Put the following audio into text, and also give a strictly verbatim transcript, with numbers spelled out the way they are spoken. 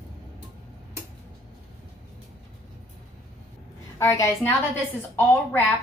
All right guys, now that this is all wrapped,